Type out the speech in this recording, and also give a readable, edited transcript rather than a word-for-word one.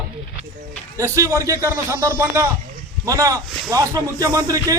SC వర్గీకరణ సందర్భంగా మన రాష్ట్ర ముఖ్యమంత్రికి.